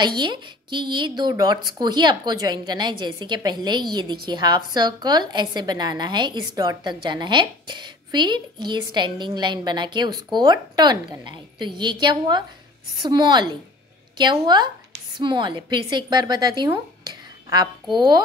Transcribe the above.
आइए कि ये दो डॉट्स को ही आपको ज्वाइन करना है। जैसे कि पहले ये देखिए हाफ सर्कल ऐसे बनाना है, इस डॉट तक जाना है, फिर ये स्टैंडिंग लाइन बना के उसको टर्न करना है। तो ये क्या हुआ, स्मॉल ए। क्या हुआ, स्मॉल ए। फिर से एक बार बताती हूँ आपको।